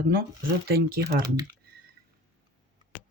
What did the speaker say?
Одно жовтенькі гарні.